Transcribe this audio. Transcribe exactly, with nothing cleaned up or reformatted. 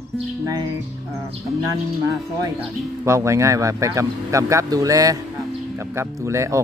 ในเอ่อกำนันมาซอยกัน ว่าง่ายๆว่าไปกำกำกับดูแล ครับ กำกับดูแลออก